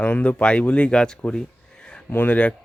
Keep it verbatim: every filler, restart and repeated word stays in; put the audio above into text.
আনন্দ পাই বলেই গাছ করি। মনের এক।